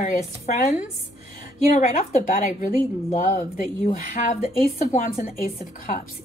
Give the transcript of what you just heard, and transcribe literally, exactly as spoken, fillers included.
Aquarius friends. You know, right off the bat, I really love that you have the Ace of Wands and the Ace of Cups.